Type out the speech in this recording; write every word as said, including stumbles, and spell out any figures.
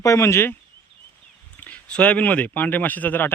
उपाय म्हणजे सोयाबीनमध्ये पांढऱ्या माशीचा जर अटॅक.